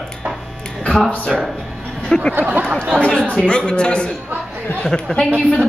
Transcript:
Cough syrup. That's what it tasted like. Thank you for the